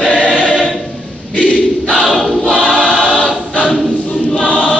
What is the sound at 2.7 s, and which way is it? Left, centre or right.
Choir, right.